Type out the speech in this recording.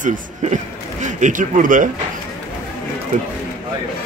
Ekip burada ya.